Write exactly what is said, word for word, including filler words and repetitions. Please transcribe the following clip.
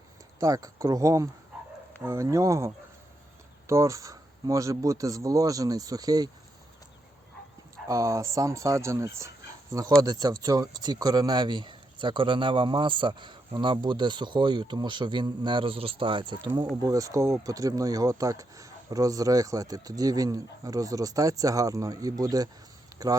Так, кругом нього торф може бути зволожений, сухий, а сам саджанець знаходиться в, цьо, в цій кореневій. Ця коренева маса, вона буде сухою, тому що він не розростається. Тому обов'язково потрібно його так розрихлити. Тоді він розростеться гарно і буде краще.